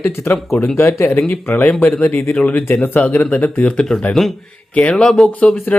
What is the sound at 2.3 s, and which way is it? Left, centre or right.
Speech, left.